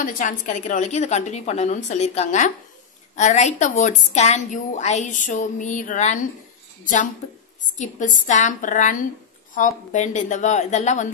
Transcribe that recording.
அந்த சான்ஸ் கிடைக்கிற வரைக்கும் இதை கண்டினியூ பண்ணணும்னு சொல்லியிருக்காங்க. Write the words can, you, I, show, me, run, jump, skip, stamp, run, hop, bend. இதெல்லாம் வந்து.